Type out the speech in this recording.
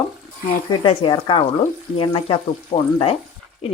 നോക്കിയിട്ടേ ചേർക്കാവുള്ളൂ. ഈ എണ്ണയ്ക്കകത്ത് ഉപ്പുണ്ട്. ഇനി.